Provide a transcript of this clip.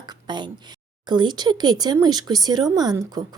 Пень. Кличе киця мишку сіроманку.